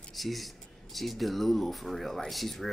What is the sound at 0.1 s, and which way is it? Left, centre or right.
A man's voice, centre.